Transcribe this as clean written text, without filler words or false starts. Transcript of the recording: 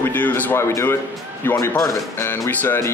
We do, this is why we do it. You want to be part of it? And we said